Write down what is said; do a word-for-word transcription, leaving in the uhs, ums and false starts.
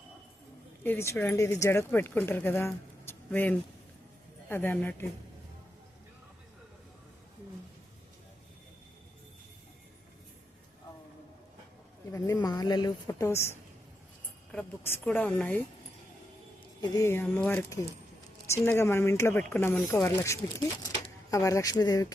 ఇది చూడండి, ఇది జడకు పెట్టుకుంటారు కదా వేన్, అదే అన్నట్టు ఇది. ఇవన్నీ మాలలు, ఫొటోస్, ఇక్కడ బుక్స్ కూడా ఉన్నాయి. ఇది అమ్మవారికి చిన్నగా మనం ఇంట్లో పెట్టుకున్నాం అనుకో వరలక్ష్మికి, ఆ వరలక్ష్మీదేవికి.